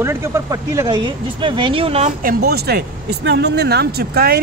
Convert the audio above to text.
Bonnet के ऊपर पट्टी लगाई है जिसमें वेन्यू नाम एम्बोस्ड है, इसमें हम लोग ने नाम चिपकाया।